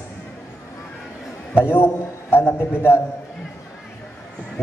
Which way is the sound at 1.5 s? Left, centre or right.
Left.